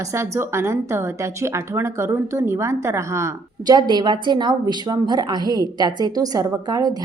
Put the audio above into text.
असा जो अनंत, त्याची आठवण करून तू निवांत राहा. ज्या देवाचे नाव विश्वंभर आहे त्याचे तू सर्वकाळ.